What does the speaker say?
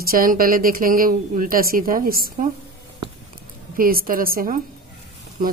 चैन पहले देख लेंगे उल्टा सीधा इसको, फिर इस तरह से हम।